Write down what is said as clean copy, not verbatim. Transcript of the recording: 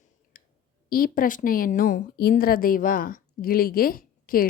ಈ ಪ್ರಶ್ನೆಯನ್ನು ಇಂದ್ರದೇವ ಗಿಳಿಗೆ ಕೇಳಿದ.